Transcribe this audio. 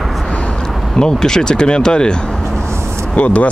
Ну, пишите комментарии. Вот два.